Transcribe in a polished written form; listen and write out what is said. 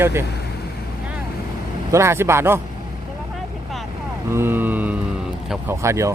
ยวติ ตัวละ50 บาทเนาะ ตัวละ50 บาทค่ะ ครับเขาค่าเดียว